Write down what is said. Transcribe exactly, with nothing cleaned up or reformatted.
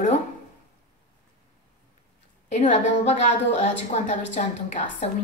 euro e noi l'abbiamo pagato al cinquanta per cento in cassa, quindi.